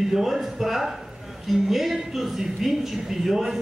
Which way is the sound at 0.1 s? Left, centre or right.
Centre.